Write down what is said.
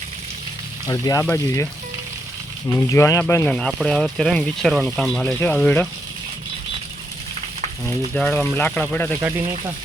અડધી આ બાજુ છે. મૂંઝો અહીંયા બંધ ને આપણે હવે અત્યારે વિછરવાનું કામ હાલે છે. અવેડો ઝાડવામાં લાકડા પડ્યા તે કાઢી નાખ્યા.